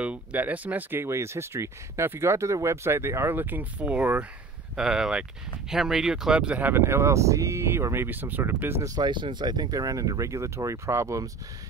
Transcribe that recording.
That SMS gateway is history. Now, if you go out to their website, they are looking for like ham radio clubs that have an LLC or maybe some sort of business license. I think they ran into regulatory problems.